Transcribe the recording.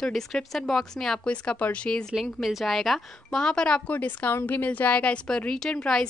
तो description box में आपको इसका परचेज लिंक मिल जाएगा, वहाँ पर आपको डिस्काउंट भी मिल जाएगा। इस पर रिटर्न प्राइस।